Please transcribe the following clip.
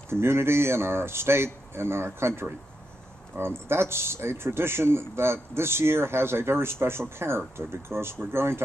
Community, in our state, in our country. That's a tradition that this year has a very special character because we're going to